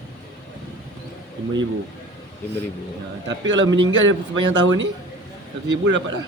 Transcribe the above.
5,000. 5,000. Ha, tapi kalau meninggal dia sepanjang tahun ni, 100,000 dah dapat dah.